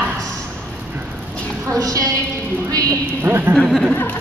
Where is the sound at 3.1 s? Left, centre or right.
Right.